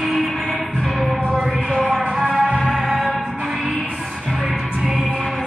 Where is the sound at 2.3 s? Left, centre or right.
Centre.